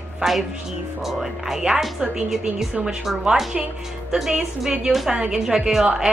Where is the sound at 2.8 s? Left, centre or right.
Centre.